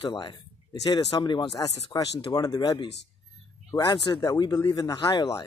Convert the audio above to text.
Afterlife. They say that somebody once asked this question to one of the Rebbes, who answered that we believe in the higher life.